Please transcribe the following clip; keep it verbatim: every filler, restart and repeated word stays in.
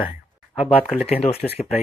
है। अब बात कर लेते हैं दोस्तों इसके प्राइस।